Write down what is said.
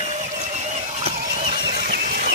(no speech)